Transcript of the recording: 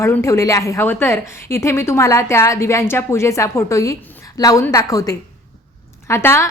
ठेवलेले आहे. हवं तर इथे मी तुम्हाला त्या दिव्यांच्या पूजेचा फोटोही लावून दाखवते. आता.